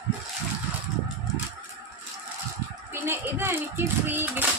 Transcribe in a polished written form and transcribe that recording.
പിന്നെ ഇത് എനിക്ക് ഫ്രീ ഗിഫ്റ്റ്.